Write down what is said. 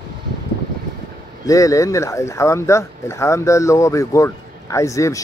ليه؟ لأن الحمام ده اللي هو بيجر عايز يمشي.